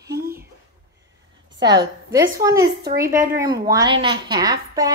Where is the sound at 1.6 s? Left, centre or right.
Centre.